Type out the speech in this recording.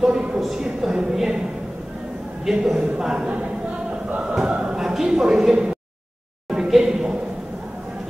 Histórico, si esto es el bien y esto es el mal. Aquí, por ejemplo, pequeño.